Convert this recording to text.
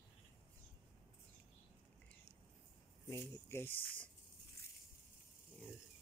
Mainit guys. Ayan.